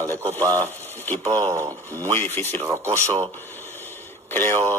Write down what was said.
De Copa, equipo muy difícil, rocoso, creo.